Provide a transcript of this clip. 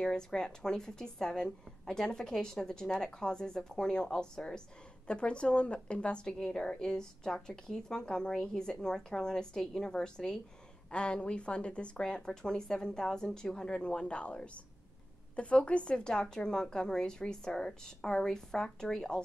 Is Grant 2057, Identification of the Genetic Causes of Corneal Ulcers. The principal investigator is Dr. Keith Montgomery. He's at North Carolina State University, and we funded this grant for $27,201. The focus of Dr. Montgomery's research are refractory